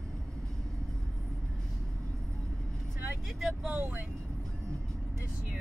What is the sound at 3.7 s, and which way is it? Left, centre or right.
Speech, right.